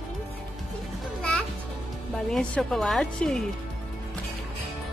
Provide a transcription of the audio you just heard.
Chocolate. Balinha de chocolate?